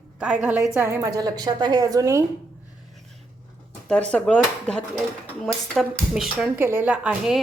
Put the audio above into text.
काय घालायचं आहे माझ्या लक्षात आहे अजूनही. तर सगळं घातले, मस्त मिश्रण केलेलं आहे.